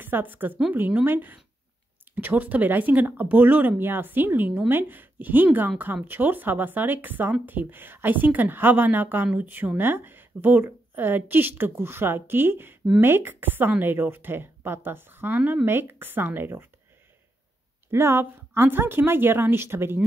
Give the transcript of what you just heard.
Սկսած սկզբում լինում են 4 թվեր, այսինքն բոլորը միասին լինում են 5 անգամ 4 հավասար է 20 թիվ։ Այսինքն հավանականությունը, որ ճիշտ կգուշակի, 1/20-րդ է։ Պատասխանը 1/20-րդ։ Լավ, անցանք հիմա եռանիշ թվերին։